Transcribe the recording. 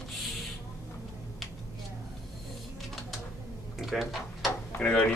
Okay. I'm gonna go ahead and